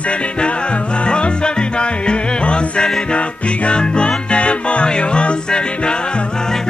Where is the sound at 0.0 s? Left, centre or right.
Left.